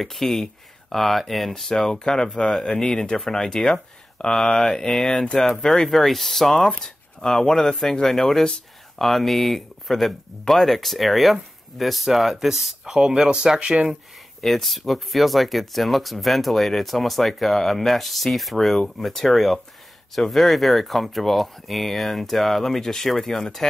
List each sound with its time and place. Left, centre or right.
0.0 s speech: centre
1.9 s speech: left
4.6 s speech: centre
12.8 s speech: right
14.4 s speech: centre